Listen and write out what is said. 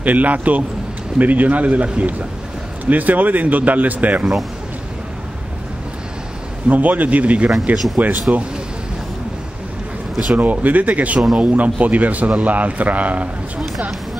È il lato meridionale della chiesa. Le stiamo vedendo dall'esterno. Non voglio dirvi granché su questo. Vedete che sono una un po' diversa dall'altra. Scusa,